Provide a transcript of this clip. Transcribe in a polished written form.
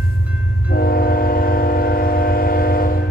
(no speech)